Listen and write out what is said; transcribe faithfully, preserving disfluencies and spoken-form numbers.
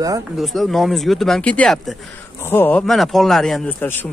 Do'stlar, nomingizga o'tib ham ketyapti. Xo'p, mana pollari ham, do'stlar, shu.